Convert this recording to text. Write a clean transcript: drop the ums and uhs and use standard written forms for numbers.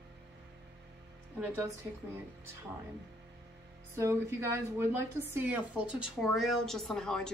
And it does take me time. So if you guys would like to see a full tutorial just on how I do